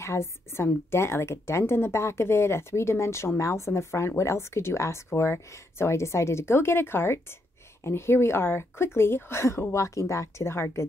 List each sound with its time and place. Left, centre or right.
0.0 s speech: left